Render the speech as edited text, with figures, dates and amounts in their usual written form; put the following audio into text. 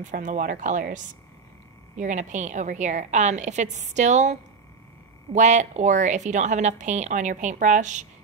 From the watercolors, you're going to paint over here. If it's still wet or if you don't have enough paint on your paintbrush,